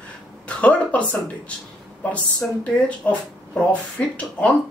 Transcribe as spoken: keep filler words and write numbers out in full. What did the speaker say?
Third percentage, percentage of profit on.